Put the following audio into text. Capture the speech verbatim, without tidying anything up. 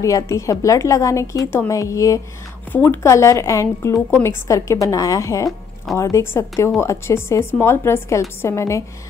आती है ब्लड लगाने की, तो मैं ये food colour and glue को मिक्स करके बनाया है। और देख सकते हो अच्छे से स्मॉल ब्रश के हेल्प से मैंने।